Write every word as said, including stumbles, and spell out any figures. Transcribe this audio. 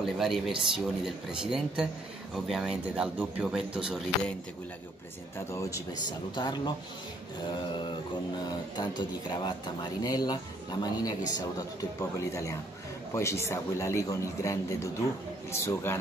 Le varie versioni del presidente, ovviamente dal doppio petto sorridente, quella che ho presentato oggi per salutarlo, eh, con tanto di cravatta marinella, la manina che saluta tutto il popolo italiano. Poi ci sta quella lì con il grande Dodò, il suo cane.